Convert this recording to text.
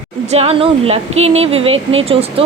జాను లక్కీని వివేక్ని చూస్తూ.